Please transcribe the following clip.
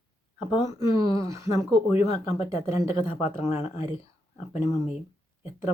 അപ്പോൾ നമുക്ക് ഒഴിവാക്കാൻ പറ്റാത്ത രണ്ട് കഥാപാത്രങ്ങളാണ് ആര്? അപ്പനും അമ്മയും. എത്ര